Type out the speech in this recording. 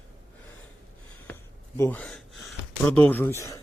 Бо продовжують.